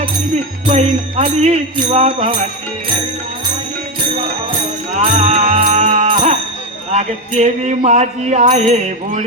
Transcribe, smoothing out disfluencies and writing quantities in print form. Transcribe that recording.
लक्ष्मी बहीण आली जीवा भावाची. अग देवी माझी आहे भोळी.